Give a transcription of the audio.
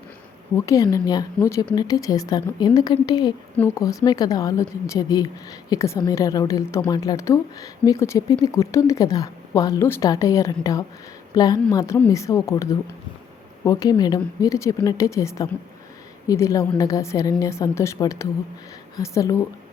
Okay Ananya, నువ్వు చెప్పినట్టే చేస్తాను, ఎందుకంటే నువ్వు కోసమే కదా ఆలోచించేది. ఇక సమీర రౌడీలతో మాట్లాడుతూ, మీకు చెప్పింది గుర్తుంది కదా, వాళ్ళు స్టార్ట్ అయ్యారంట, ప్లాన్ మాత్రం మిస్ అవ్వకూడదు. ఓకే మేడం, మీరు చెప్పినట్టే చేస్తాము. ఇది ఇలా ఉండగా శరణ్య సంతోషపడుతూ, అసలు.